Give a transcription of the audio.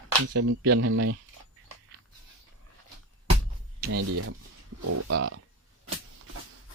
ใส่มันเปลี่ยนให้ไหม ง่ายดีครับ OR.